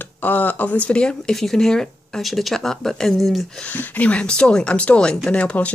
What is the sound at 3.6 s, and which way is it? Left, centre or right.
Speech, centre.